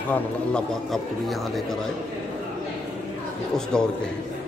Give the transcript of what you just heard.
हाँ, अल्लाह पाक आपको भी यहाँ लेकर आए। ये उस दौर के हैं।